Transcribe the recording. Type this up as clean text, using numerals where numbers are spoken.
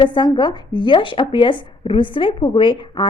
प्रसंग, यश अपयश, रुसवे फुगवे.